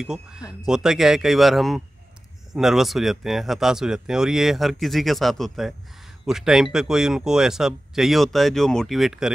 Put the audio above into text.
को होता क्या है, कई बार हम नर्वस हो जाते हैं, हताश हो जाते हैं, और ये हर किसी के साथ होता है। उस टाइम पे कोई उनको ऐसा चाहिए होता है जो मोटिवेट करे।